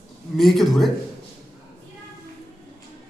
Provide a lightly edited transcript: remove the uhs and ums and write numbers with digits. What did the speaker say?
মেয়েকে ধরে।